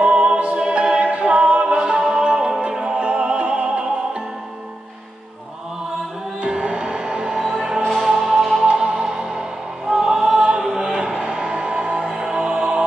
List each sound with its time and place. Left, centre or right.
0.0 s music: right
0.9 s music: right
6.4 s music: right
7.3 s music: centre
8.6 s music: right
9.8 s choir: centre
12.2 s music: right